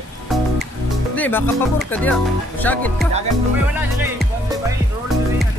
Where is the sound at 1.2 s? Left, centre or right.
Centre.